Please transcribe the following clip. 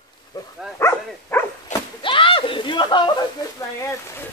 You almost missed my head.